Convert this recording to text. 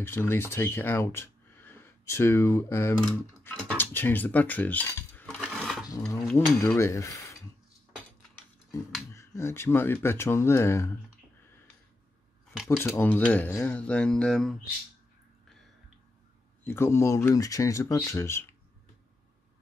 And these take it out to change the batteries. I wonder if it actually might be better on there. If I put it on there, then you've got more room to change the batteries.